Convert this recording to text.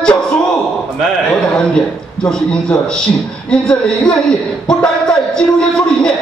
救赎。何等恩典，就是因着信，因着你愿意，不单在基督耶稣里面。